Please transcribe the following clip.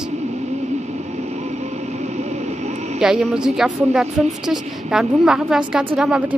Ja, hier Musik auf 150. Ja, und nun machen wir das Ganze nochmal mit dem